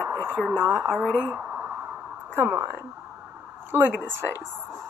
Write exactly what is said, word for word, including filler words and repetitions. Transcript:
If you're not already, come on. Look at his face.